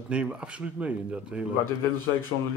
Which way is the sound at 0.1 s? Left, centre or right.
Centre.